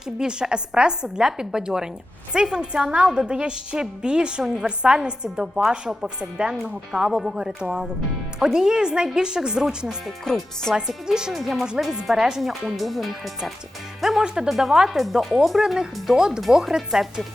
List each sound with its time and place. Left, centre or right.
0.2 s a woman's voice: centre
10.3 s speech: centre
10.8 s a woman's voice: centre
11.3 s speech: centre
14.3 s a woman's voice: centre
14.5 s a woman's voice: centre